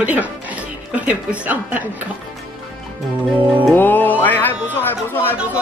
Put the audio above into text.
有点不像蛋糕。哦，哎，还不错，还不错，还不错。